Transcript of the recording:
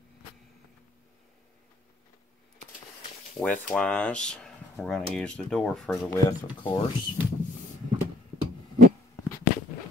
Width-wise, we're going to use the door for the width, of course.